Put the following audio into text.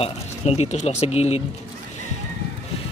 Nandito lang sa gilid.